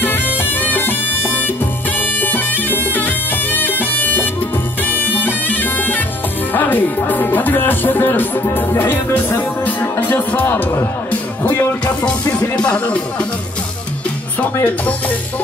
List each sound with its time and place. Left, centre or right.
0.4 s music: left
6.5 s speech: left
11.1 s music: left
12.0 s speech: centre
14.4 s speech: centre